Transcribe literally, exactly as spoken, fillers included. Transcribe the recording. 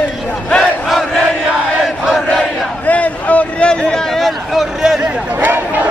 الحرية الحرية الحرية الحرية.